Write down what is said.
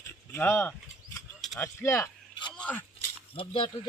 ఆ, అట్లే ముద్ద.